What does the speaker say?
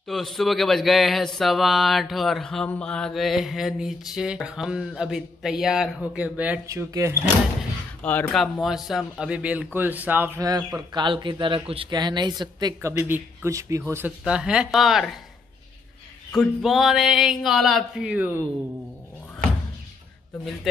तो सुबह के बज गए हैं 8:15 और हम आ गए हैं नीचे। हम अभी तैयार होके बैठ चुके हैं और का मौसम अभी बिल्कुल साफ है, पर काल की तरह कुछ कह नहीं सकते, कभी भी कुछ भी हो सकता है। और good morning all of you. तो मिलते।